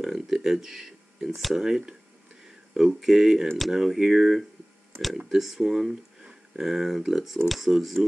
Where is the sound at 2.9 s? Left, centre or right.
Centre.